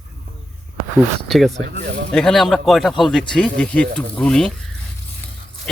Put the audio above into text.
ঠিক আছে। এখানে আমরা কয়টা ফল দেখছি, দেখি একটু গুনি।